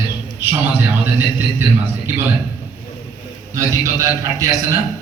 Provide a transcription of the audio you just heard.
সমাজে, আমাদের নেতৃত্বের মাঝে, কি বলেন, নৈতিকতার ঘাটতি আছে না?